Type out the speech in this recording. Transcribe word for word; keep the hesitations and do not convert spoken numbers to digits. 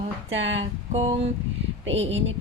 อกจากกรงไปเอใน